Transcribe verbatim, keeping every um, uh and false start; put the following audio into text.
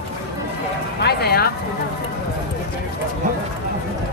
歹势啊。